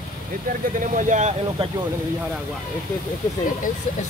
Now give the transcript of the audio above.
Este es el que tenemos allá en Los Cachones, en Villa Jaragua. Este es.